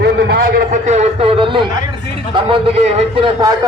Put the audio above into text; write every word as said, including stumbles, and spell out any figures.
ಈ ಒಂದು ಮಹಾಗಣಪತಿಯ ಉತ್ಸವದಲ್ಲಿ ನಮ್ಮೊಂದಿಗೆ ಹೆಚ್ಚಿನ ಸಹಕಾರ.